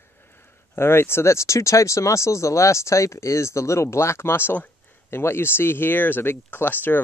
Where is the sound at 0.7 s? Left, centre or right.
Left.